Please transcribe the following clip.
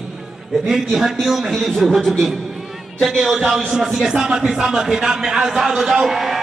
रीढ़ की हड्डियों में हीलिंग शुरू हो चुकी है। चंगे हो जाओ यीशु मसीह के सामर्थ्य सामर्थ्य नाम में आजाद हो जाओ।